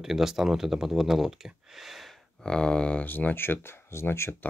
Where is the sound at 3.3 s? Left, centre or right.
Left.